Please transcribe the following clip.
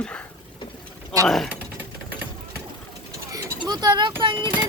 Ay. Bu taraftan gidelim.